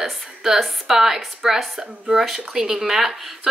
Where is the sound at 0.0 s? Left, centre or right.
Centre.